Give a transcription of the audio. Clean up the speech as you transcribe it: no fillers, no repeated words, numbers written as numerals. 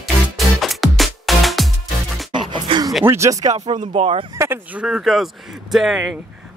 We just got from the bar and Drew goes, dang,